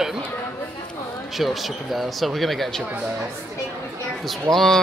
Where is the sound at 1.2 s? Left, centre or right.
Centre.